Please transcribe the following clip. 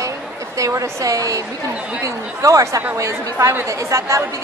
If they were to say we can go our separate ways and be fine with it, is that would be